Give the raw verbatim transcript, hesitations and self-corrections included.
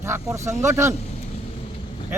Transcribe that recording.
ઠાકોર સંગઠન.